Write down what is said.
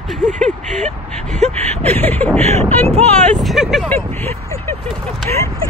And pause.